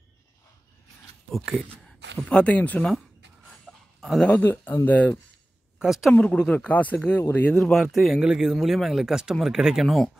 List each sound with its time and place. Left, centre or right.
2.2 s speech: centre
3.7 s a sound: centre
4.0 s speech: centre
4.3 s speech: left
5.8 s a woman's voice: centre
6.1 s speech: centre
7.5 s a man's voice: centre
9.8 s a man's voice: centre